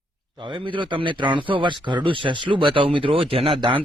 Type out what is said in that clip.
તો હવે મિત્રો, તમને 300 વર્ષ ઘરડું સસલું બતાવું મિત્રો, જેના દાંત.